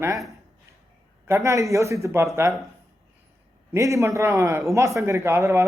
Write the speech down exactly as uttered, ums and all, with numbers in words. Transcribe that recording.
கருணாநிதி யோசித்து பார்த்தார். நீதிமன்றம் உமாசங்கருக்கு ஆதரவாக.